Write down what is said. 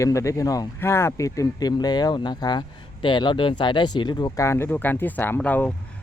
มๆเลยเด้อพี่น้อง 5 ปีเต็มๆแล้วนะคะ แต่เราเดินสายได้4ฤดูกาลฤดูกาลที่ 3 เรา